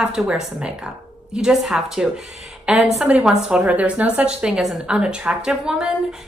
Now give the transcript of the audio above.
Have to wear some makeup. You just have to. And somebody once told her there's no such thing as an unattractive woman.